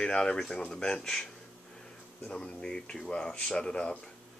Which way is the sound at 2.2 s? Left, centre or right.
Centre.